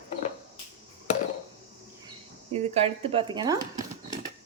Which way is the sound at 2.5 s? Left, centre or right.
Right.